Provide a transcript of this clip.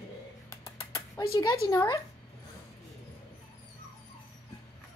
What you got, Genora?